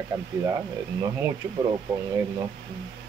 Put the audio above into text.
Cantidad, no es mucho, pero con no,